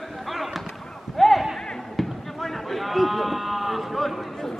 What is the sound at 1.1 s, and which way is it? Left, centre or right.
Horse, centre.